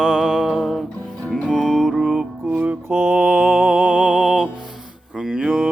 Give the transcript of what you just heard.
무릎 꿇고.